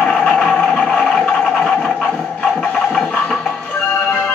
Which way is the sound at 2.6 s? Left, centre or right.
Centre.